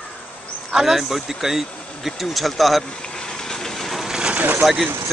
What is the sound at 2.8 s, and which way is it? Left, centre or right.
Vehicle, centre.